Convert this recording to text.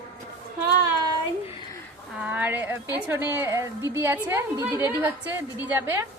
High. আর পেছনে দিদি আছে, দিদি রেডি হচ্ছে, দিদি যাবে।